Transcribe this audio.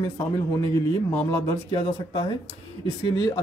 में शामिल होने के लिए मामला दर्ज किया जा सकता है। इसके लिए।